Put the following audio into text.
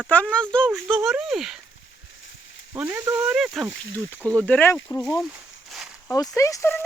А там наздовж до гори. Вони до гори там йдуть, коло дерев кругом. А ось з цієї сторони.